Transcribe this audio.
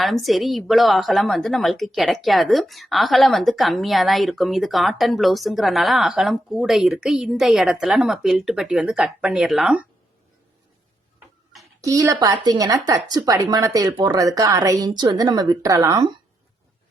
சரி இவ்வளோ அகலம் வந்து நம்மளுக்கு கிடைக்காது. அகலம் வந்து கம்மியாக தான் இருக்கும். இது காட்டன் பிளவுஸுங்கிறனால அகலம் கூட இருக்கு. இந்த இடத்துல நம்ம பெல்ட் பட்டி வந்து கட் பண்ணிடலாம். கீழே பார்த்தீங்கன்னா தச்சு படிமான தையல் போடுறதுக்கு 1/2 இன்ச் வந்து நம்ம விட்டுறலாம்.